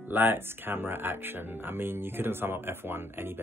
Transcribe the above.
Lights, camera, action. I mean, you couldn't sum up F1 any better.